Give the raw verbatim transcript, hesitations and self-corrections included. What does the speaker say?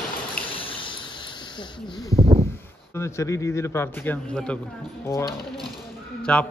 ഒന്ന് ചെറിയ രീതിയിൽ പ്രാർത്ഥിക്കാൻ സെറ്റപ്പ്. ഓ, ചാ.